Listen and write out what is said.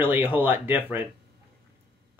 Really a whole lot different.